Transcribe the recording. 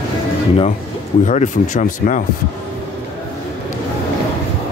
You know, we heard it from Trump's mouth.